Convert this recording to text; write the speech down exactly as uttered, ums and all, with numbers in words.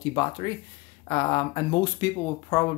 battery. Um, and most people will probably